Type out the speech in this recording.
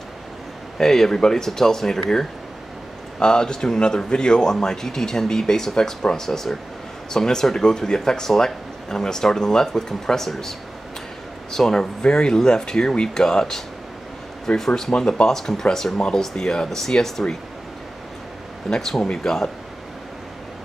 Hey everybody, it's a Telsinator here. Just doing another video on my GT10B base effects processor. So I'm going to start to go through the effects select, and I'm going to start on the left with compressors. So on our very left here we've got the very first one, the Boss compressor models the CS3. The next one we've got